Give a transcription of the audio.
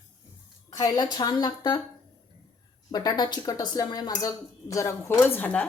खायला छान लागतात. बटाटा चिकट असल्यामुळे माझा जरा घोळ झाला.